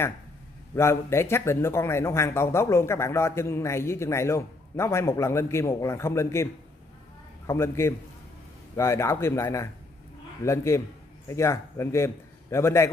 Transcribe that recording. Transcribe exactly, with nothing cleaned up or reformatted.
Rồi để xác định được con này nó hoàn toàn tốt luôn, các bạn đo chân này với chân này luôn, nó phải một lần lên kim, một lần không lên kim, không lên kim. Rồi đảo kim lại nè, lên kim, thấy chưa, lên kim. Rồi bên đây.